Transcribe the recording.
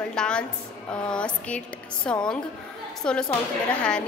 Dance, skit, song, solo song तो मेरा है।